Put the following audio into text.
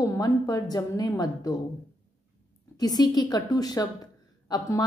मन पर जमने मत दो। किसी के कटु शब्द, अपमान।